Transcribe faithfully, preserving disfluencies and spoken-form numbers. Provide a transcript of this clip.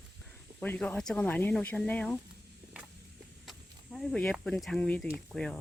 뭘 이것저것 많이 해놓으셨네요. 아이고, 예쁜 장미도 있고요.